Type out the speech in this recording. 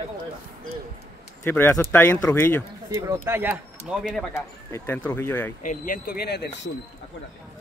Sí, pero ya eso está ahí en Trujillo. Sí, pero está allá, no viene para acá. Está en Trujillo de ahí. El viento viene del sur, acuérdate.